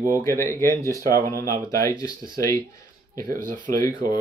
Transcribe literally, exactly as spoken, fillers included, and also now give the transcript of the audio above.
Will get it again just to have on another day, just to see if it was a fluke or.